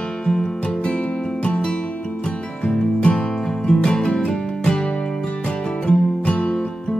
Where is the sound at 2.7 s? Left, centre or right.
Left.